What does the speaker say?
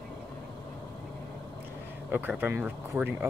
Oh crap, I'm recording.